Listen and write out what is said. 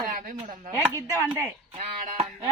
50, 300. ఏ Gidda 100.